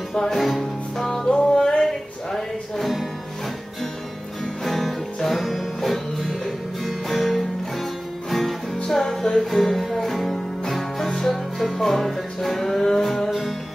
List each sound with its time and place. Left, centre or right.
0.1 s music: centre
0.4 s music: centre
4.6 s music: centre